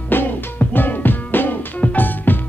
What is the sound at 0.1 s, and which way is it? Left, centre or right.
Music, left.